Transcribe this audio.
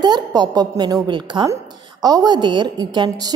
Another pop-up menu will come. Over there you can